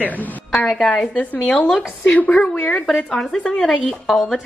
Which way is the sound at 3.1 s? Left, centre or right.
Centre.